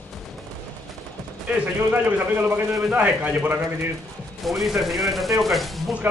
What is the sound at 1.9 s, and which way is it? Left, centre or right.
A man's voice, right.